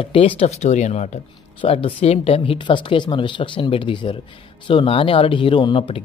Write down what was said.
Taste of story అనమాట. So at the same time hit first case మన విశ్వక్సేన్ పెట్టి తీశారు. So Nani already hero ఉన్నప్పటికీ.